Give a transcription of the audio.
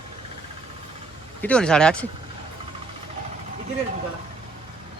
किती होणे? 850. किती रेट?